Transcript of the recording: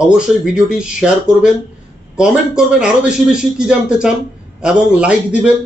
অবশ্যই ভিডিওটি শেয়ার করবেন, কমেন্ট করবেন আরও বেশি বেশি কি জানতে চান, এবং লাইক দিবেন।